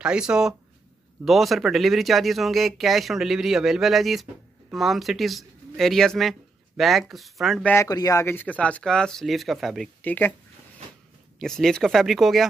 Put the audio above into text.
2800, 200 रुपये delivery charges होंगे। Cash on delivery available है जी इस तमाम सिटीज़ एरियाज़ में। Back, front back और ये आगे जिसके साथ का स्लीव्स का फैब्रिक, ठीक है, ये स्लीव्स का फैब्रिक हो गया।